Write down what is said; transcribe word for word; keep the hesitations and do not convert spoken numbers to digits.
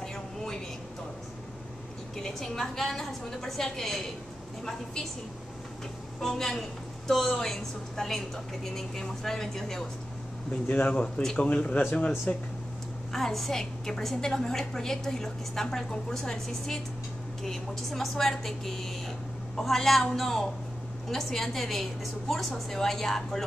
Salieron muy bien todos. Y que le echen más ganas al segundo parcial, que es más difícil. Que pongan todo en sus talentos que tienen que mostrar el veintidós de agosto. veintidós de agosto. ¿Y con el, relación al S E C? Ah, al S E C, que presenten los mejores proyectos y los que están para el concurso del C I C I T, que muchísima suerte, que ojalá uno, un estudiante de, de su curso se vaya a Colombia.